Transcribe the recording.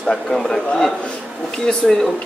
Da Câmara aqui, o que isso,